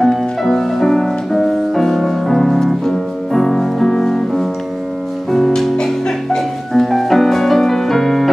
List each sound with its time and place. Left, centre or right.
0.0 s music: centre